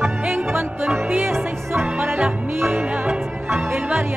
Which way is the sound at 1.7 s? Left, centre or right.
Right.